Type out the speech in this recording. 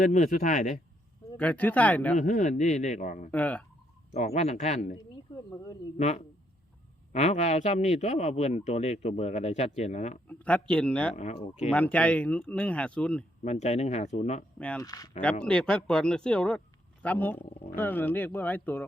นมื้อสุดท้ายเด้ ก็สุดท้ายเนี่ย มื้อฮื้อนี่เลขออก เออ ออกวันอังคารนี่ สิมีคืนมื้ออื่นอีก เนาะ เอาก็เอาซ้ำนี่ตัว ว่าเพิ่นตัวเลขตัวเบอร์ก็ได้ชัดเจนแล้วเนาะ ชัดเจนนะ โอเค มั่นใจ 150 มั่นใจ 150 เนาะ แม่น กับเลขพาสปอร์ตเนี่ยซื้อเอารถ 36 ก็เลขบ่หลายตัวหรอก